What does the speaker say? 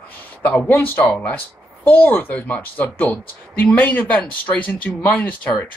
that are 1 star or less. 4 of those matches are duds. The main event strays into minus territory.